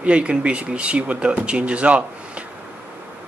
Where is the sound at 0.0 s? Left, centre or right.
Right.